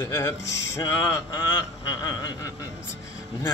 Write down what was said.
Exceptions.